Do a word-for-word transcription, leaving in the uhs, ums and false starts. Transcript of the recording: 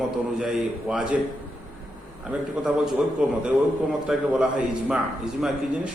অনুযায়ী ওয়াজেব। আমি একটি কথা বলছি ঐক্যমত, এই ঐক্যমতটাকে বলা হয় ইজমা। ইজমা কি জিনিস?